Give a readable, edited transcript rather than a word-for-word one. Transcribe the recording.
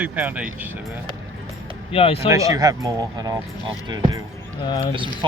£2 each. So Yeah, I saw. Unless you have more, and I'll do a deal. There's some.